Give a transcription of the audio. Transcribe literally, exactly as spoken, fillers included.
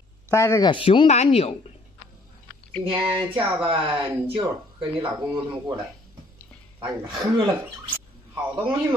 在这个熊胆酒，今天叫着你舅和你老公他们过来，咱给他喝了，好东西嘛。